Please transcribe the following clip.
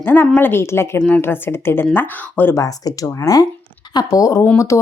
നമ്മൾ വീട്ടിലൊക്കെ ഇടുന്ന ഡ്രസ്സ് എടുത്തിടുന്ന ഒരു ബാസ്ക്കറ്റുമാണ്. അപ്പോൾ റൂം.